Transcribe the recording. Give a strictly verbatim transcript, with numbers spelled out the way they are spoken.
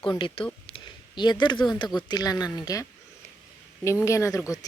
ಕೊಂಡಿತ್ತು. ಎದ್ರದ್ದು ಅಂತ ಗೊತ್ತಿಲ್ಲ ನನಗೆ. ನಿಮಗೇನಾದರೂ ಗೊತ್ತಿ.